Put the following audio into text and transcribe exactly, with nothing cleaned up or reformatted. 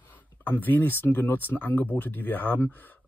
am wenigsten genutzten Angebote, die wir haben.